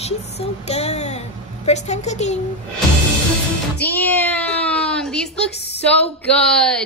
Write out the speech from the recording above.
She's so good. First time cooking. Damn, these look so good.